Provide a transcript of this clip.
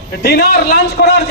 Dinner lunch করার।